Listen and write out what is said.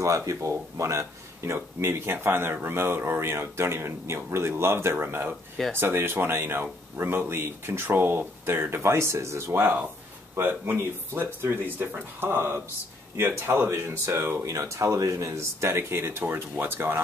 A lot of people want to, maybe can't find their remote or, don't even, really love their remote. Yeah. So they just want to, remotely control their devices as well. But when you flip through these different hubs, you have television. So, television is dedicated towards what's going on.